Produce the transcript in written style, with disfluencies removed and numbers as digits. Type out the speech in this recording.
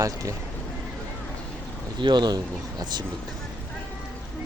할게. 뛰어놀고 아침부터.